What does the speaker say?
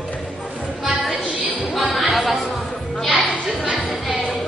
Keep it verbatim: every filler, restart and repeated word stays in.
двадцять шість, дванадцять, п'ять, двадцять дев'ять.